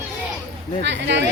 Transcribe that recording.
లేదు.